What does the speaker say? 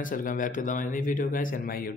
Welcome back to the my new video guys and my YouTube.